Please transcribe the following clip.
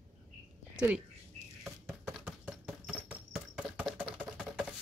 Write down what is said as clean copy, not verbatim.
这里。